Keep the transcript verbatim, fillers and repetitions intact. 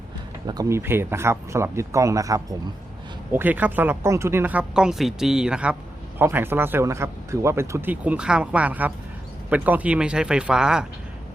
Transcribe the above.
แล้วก็มีเพจนะครับสำหรับยึดกล้องนะครับผม โอเคครับสำหรับกล้องชุดนี้นะครับ กล้อง สี่จี นะครับ พร้อมแผงโซลาร์เซลล์นะครับ ถือว่าเป็นชุดที่คุ้มค่ามากๆนะครับ เป็นกล้องที่ไม่ใช้ไฟฟ้า